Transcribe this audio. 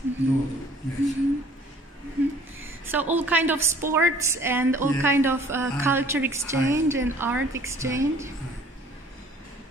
どうぞいらっしゃい。 So all kind of sports and all kind of culture exchange and art exchange. はい。